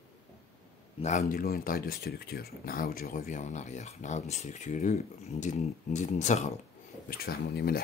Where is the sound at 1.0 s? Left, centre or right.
Left.